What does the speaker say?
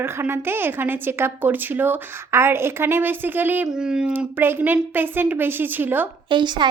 ডাক্তারখানাতে এখানে check up করছিল। আর এখানে basically pregnant patient বেশি ছিল। এই।